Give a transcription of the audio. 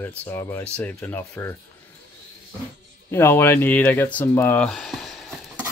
Bit, so but I saved enough for, you know, what I need. I got some.